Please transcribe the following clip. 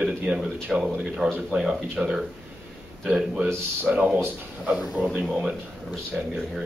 At the end where the cello and the guitars are playing off each other, that was an almost otherworldly moment. I was standing there hearing.